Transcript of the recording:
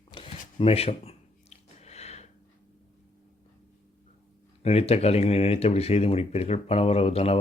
மேஷம். நினைத்த காரியங்களை நினைத்தபடி செய்து முடிப்பீர்கள். பணவரவு தன.